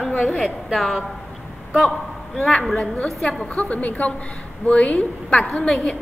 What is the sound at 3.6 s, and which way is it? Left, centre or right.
A woman's voice, left.